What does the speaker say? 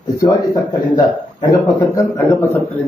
Shivaji circle ಇಂದ Rangappa circle, Rangappa circle.